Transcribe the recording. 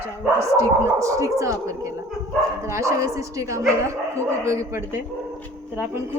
स्टिकचा वापर केला. तर अशा वेळेस स्टिक आम्हाला खूप उपयोगी पडते. तर आपण खूप.